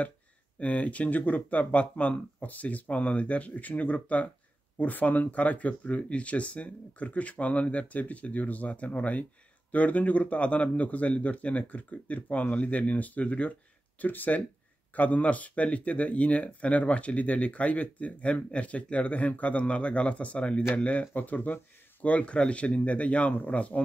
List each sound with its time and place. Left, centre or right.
0.6 s speech: left
22.0 s speech: left